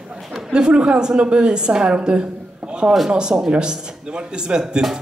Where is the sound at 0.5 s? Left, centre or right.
Right.